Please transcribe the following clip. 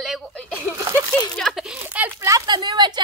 El plátano iba a echar.